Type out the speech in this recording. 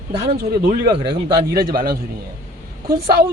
근데 하는 소리 논리가 그래. 그럼 난 일하지 말라는 소리니. 그건 싸우.